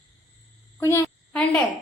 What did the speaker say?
കുഞ്ഞെ വേണ്ടേ?